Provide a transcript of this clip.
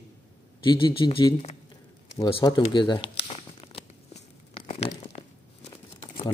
9999 vừa sót trong kia ra. Đấy. Còn.